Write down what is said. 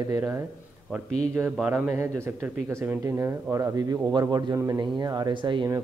दे रहा है। और पी जो है 12 में है, जो सेक्टर पी का 17 है और अभी भी ओवरबॉट जोन में नहीं है। RSI MA।